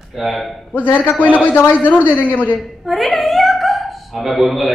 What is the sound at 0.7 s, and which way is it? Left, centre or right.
A man's voice, left.